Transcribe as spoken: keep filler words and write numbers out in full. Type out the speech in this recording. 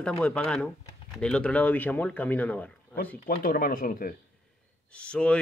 Tambo de Pagano, del otro lado de Villamol, camino a Navarro. ¿Cuántos hermanos son ustedes? Soy